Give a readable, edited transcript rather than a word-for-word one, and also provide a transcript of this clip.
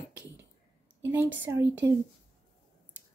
Katie. And I'm sorry too.